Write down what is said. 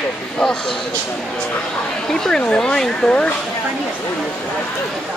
Oh. Keep her in line, Cor.